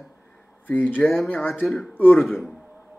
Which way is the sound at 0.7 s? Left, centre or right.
Left.